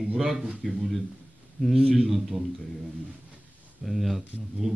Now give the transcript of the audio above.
В ракушке будет сильно тонкая она. Понятно.